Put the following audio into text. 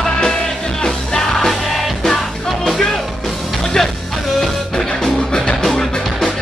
Oh mon Dieu! Ok.